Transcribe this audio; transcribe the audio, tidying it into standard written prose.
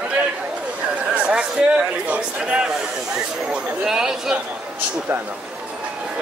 Utána.